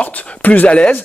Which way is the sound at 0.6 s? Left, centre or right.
Left.